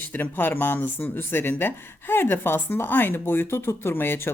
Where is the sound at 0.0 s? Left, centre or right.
Left.